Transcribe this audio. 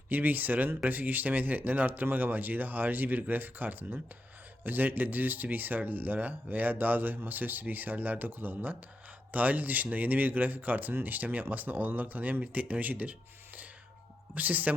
Bir bilgisayarın grafik işlem yeteneklerini arttırmak amacıyla harici bir grafik kartının, özellikle dizüstü bilgisayarlara veya daha zayıf masaüstü bilgisayarlarda kullanılan, dahili dışında yeni bir grafik kartının işlem yapmasına olanak tanıyan bir teknolojidir. Bu sistem.